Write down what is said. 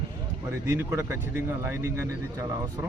మరి దీనికి కూడా ఖచ్చితంగా లైనింగ్ అనేది చాలా అవసరం.